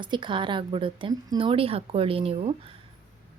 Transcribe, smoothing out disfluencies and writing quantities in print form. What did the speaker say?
ಜಾಸ್ತಿ ಖಾರ ಆಗಿಬಿಡುತ್ತೆ, ನೋಡಿ ಹಾಕ್ಕೊಳ್ಳಿ ನೀವು.